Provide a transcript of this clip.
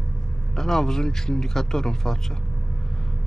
Dar n-am văzut niciun indicator în față.